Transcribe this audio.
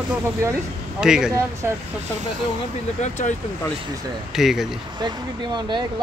242। ठीक है जी। टायर 60-70 पैसे होंगे, पिछले टायर 40-45 पैसे है। ठीक है जी। ट्रैक्टर की डिमांड है 1।